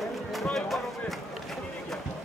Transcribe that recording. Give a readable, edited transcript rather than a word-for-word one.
Bra jobba, Robin!